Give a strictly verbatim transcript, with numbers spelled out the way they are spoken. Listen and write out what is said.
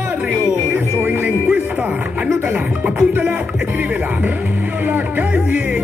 Barrio. Eso en la encuesta. Anótala, apúntala, escríbela. Radio La Calle.